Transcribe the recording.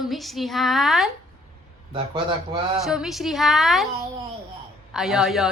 मी श्रीहान. दाखवा दाखवा. शोमी श्रीहान. I I.